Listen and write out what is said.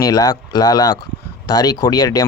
લાલ આંખ. ધારી ખોડિયાર ડેમ.